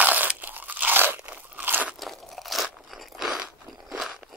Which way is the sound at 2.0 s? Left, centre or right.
Centre.